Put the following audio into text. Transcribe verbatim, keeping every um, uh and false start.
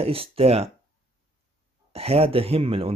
Ist der Herr der Himmel und